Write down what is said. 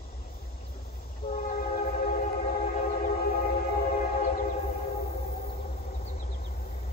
(no speech)